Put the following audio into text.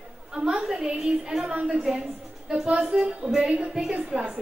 Among the ladies and among the gents, the person wearing the thickest glasses.